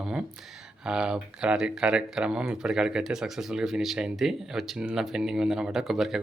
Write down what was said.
ఆ కార్యక్రమం ఇప్పటికాడికైతే సక్సెస్ఫుల్గా ఫినిష్ అయింది. ఒక చిన్న పెండింగ్ ఉందన్నమాట, కొబ్బరికాయ.